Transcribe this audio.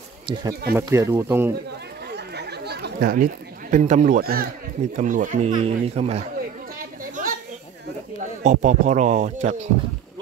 นี่ครับเอามาเคลียร์ดูตรง นะนี่เป็นตำรวจนะฮะมีตำรวจมีนี่เข้ามาอปพรจาก